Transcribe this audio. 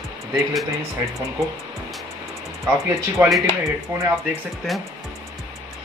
देख लेते हैं इस हेडफोन को, काफ़ी अच्छी क्वालिटी में हेडफोन है, आप देख सकते हैं।